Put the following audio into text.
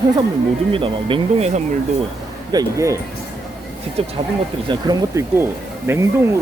해산물 모두입니다. 막 냉동 해산물도, 그러니까 이게 직접 잡은 것들 있잖아요. 그런 것도 있고 냉동으로.